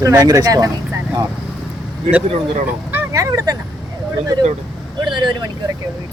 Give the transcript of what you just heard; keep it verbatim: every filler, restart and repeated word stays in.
ഭയങ്കര ഇഷ്ടമാണ്. ആ. വീട് തിരുവനന്തപുരമാണോ? ആ, ഞാനിവിടെ തന്നെ. ഇവിടുന്ന് ഒരു ഇവിടുന്ന് ഒരു ഒരു മണിക്കൂറൊക്കെ ഉള്ളൂ.